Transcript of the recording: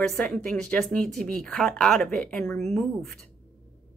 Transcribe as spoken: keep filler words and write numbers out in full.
Where certain things just need to be cut out of it and removed.